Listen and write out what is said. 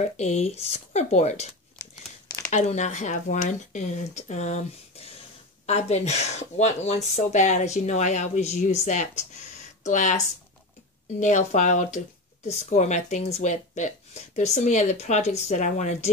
A scoreboard. I do not have one, and I've been wanting one so bad. As you know, I always use that glass nail file to score my things with, but there's so many other projects that I want to